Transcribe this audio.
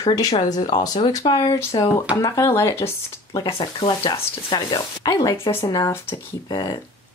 Pretty sure this is also expired, so I'm not gonna let it just, like I said, collect dust. It's gotta go. I like this enough to keep it.